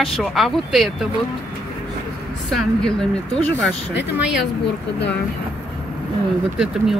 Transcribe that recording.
Хорошо, а вот это вот с ангелами тоже ваша? Это моя сборка, да. Ой, вот это мне.